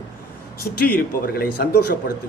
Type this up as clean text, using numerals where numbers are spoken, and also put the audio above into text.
சுற்றி இருப்பவர்களை சந்தோஷப்படுத்து.